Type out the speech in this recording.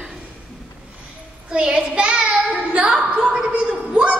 Clear as a bell. You're not going to be the one.